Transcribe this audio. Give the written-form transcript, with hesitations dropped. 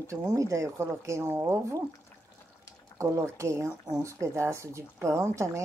Muito úmida, eu coloquei um ovo, coloquei uns pedaços de pão também.